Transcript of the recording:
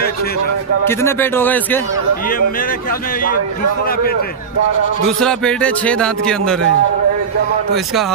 कितने पेट हो गए इसके? ये मेरे ख्याल में ये दूसरा पेट है। दूसरा पेट है, 6 दांत के अंदर है। तो इसका।